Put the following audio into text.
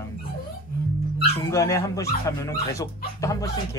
중간에 한 번씩 타면은 계속 또 한 번씩.